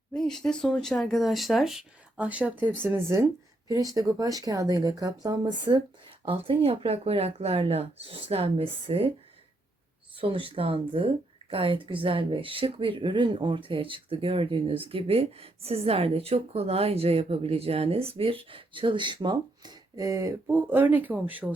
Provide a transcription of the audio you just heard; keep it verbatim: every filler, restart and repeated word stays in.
Ve işte sonuç arkadaşlar. Ahşap tepsimizin pirinç dekupaj kağıdıyla kaplanması, altın yaprak varaklarla süslenmesi sonuçlandı. Gayet güzel ve şık bir ürün ortaya çıktı gördüğünüz gibi. Sizler de çok kolayca yapabileceğiniz bir çalışma. Ee, bu örnek olmuş olsun.